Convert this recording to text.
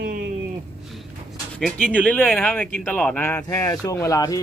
ยังกินอยู่เรื่อยๆนะครับยังกินตลอดนะแค่ช่วงเวลาที่